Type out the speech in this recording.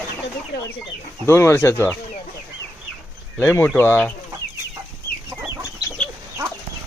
आता दुसऱ्या वर्षी झालं. 2 वर्षाचा. 2 वर्षाचं. लय मोठो हा.